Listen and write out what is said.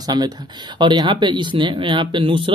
में था। और यहाँ पे इसने यहाँ पे नुसरत।